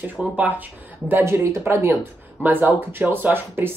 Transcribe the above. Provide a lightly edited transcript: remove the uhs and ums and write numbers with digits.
Quando parte da direita para dentro. Mas algo que o Chelsea eu acho que precisa.